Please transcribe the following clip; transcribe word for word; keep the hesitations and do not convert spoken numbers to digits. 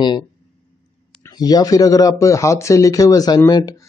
हैं। या फिर अगर आप हाथ से लिखे हुए असाइनमेंट।